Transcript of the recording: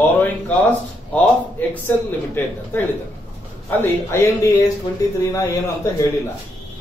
Borrowing cost of Excel Limited ಅಂತ ಹೇಳಿದ್ದಾರೆ. ಅಲ್ಲಿ IND AS 23 ನ ಏನು ಅಂತ ಹೇಳಿಲ್ಲ.